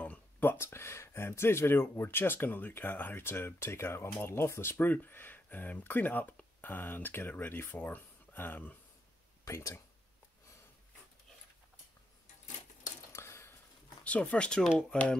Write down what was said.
On. But today's video, we're just going to look at how to take a model off the sprue, clean it up and get it ready for painting. So first tool